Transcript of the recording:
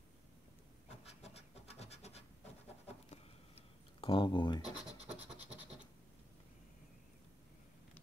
Cowboy.